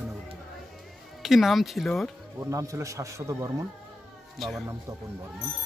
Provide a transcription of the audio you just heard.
কি নাম ছিল ওর? ওর নাম ছিল শাশ্বত বর্মন, বাবার নাম তপন বর্মন।